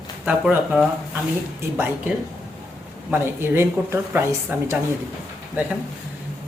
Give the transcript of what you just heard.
তারপরে আপনারা আমি এই বাইকের মানে এই রেইনকোটটার প্রাইস আমি জানিয়ে দিব। দেখেন।